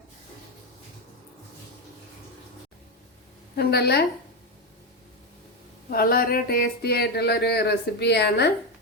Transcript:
ഉണ്ടല്ലേ, വളരെ ടേസ്റ്റി ആയിട്ടുള്ളൊരു റെസിപ്പിയാണ്.